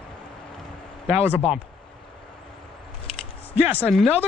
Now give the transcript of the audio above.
That was a bump. Yes, another